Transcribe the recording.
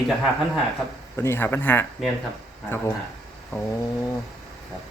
นี่ก็5,500ครับ ตัวนี้5,500 แม่นครับ ครับผม 5,500 โอ้ ครับ